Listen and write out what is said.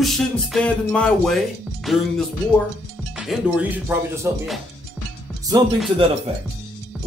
Shouldn't stand in my way during this war, and or you should probably just help me out. Something to that effect.